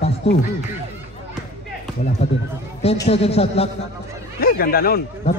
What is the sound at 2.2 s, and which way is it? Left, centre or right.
Speech, centre.